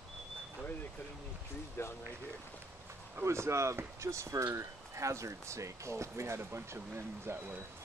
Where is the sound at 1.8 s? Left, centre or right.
Left.